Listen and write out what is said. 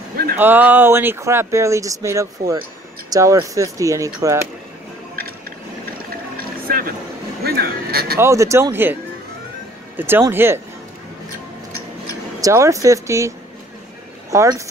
Oh, any crap barely just made up for it. $1.50, any crap. 7. Winner. Oh, the don't hit. The don't hit. $1.50. Hard.